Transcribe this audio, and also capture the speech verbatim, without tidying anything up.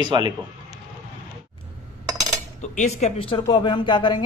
इस वाले को। तो इस कैपेसिटर को अब हम क्या करेंगे?